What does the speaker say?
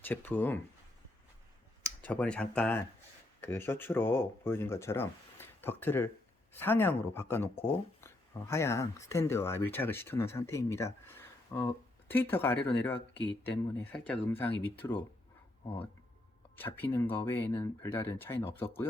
제품 저번에 잠깐 그 쇼츠로 보여준 것처럼 덕트를 상향으로 바꿔놓고 하향 스탠드와 밀착을 시켜 놓은 상태입니다. 트위터가 아래로 내려왔기 때문에 살짝 음상이 밑으로 잡히는 거 외에는 별다른 차이는 없었고요.